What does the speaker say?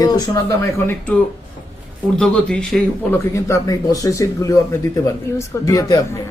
যেহেতু সোনার দাম এখন একটু ঊর্ধ্বগতি, সেই উপলক্ষে কিন্তু আপনি বছরের সেটগুলিও আপনি দিতে পারবেন বিয়েতে আপনি।